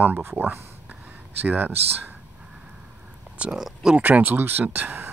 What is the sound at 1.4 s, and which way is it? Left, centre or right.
Speech, right.